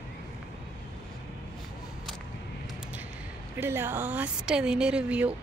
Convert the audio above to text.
ഇവിടെ ലാസ്റ്റ് അതിന്റെ ഒരു വ്യൂ.